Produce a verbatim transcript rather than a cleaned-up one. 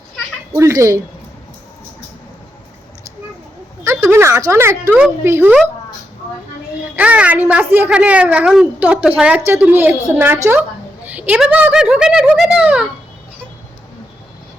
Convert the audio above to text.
উল্টে। আর তুমি নাচো না একটু পিহু। হ্যাঁ, রানী মাসি এখানে এখন তত্ত্ব সাজাচ্ছে, তুমি একটু নাচো। এ বাবা, ওখানে ঢোকে না, ঢোকে না।